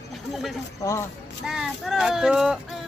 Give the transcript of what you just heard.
Oh. Nah, turun. Satu.